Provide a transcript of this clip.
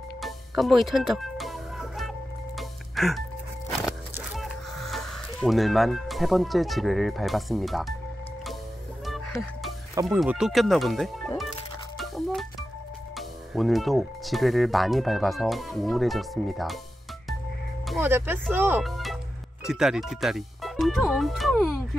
깜봉이 천적. 오늘만 세 번째 지뢰를 밟았습니다. 깜봉이 뭐 또 꼈나 본데? 응? 어머. 오늘도 지뢰를 많이 밟아서 우울해졌습니다. 내가 뺐어. 뒷다리, 뒷다리. 엄청 엄청.